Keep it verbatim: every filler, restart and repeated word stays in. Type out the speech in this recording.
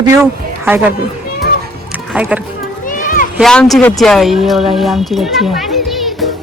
पिऊ, हाय कर. पिऊ, हाय कर. हे आमची गच्ची आहे. हे बघा, ही आमची गच्ची आहे.